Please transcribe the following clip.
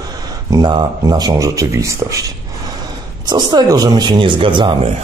na naszą rzeczywistość. Co z tego, że my się nie zgadzamy?